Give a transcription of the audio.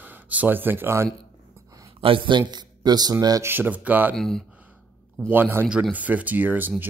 So I think Bissonnette should have gotten 150 years in jail.